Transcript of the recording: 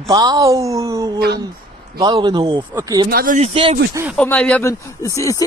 Bauernhof. Oké, maar dat is zeer goed. Oh, maar we hebben